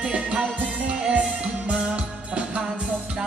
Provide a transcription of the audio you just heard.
เทศไทยทุกแดนที่มาประทานสมด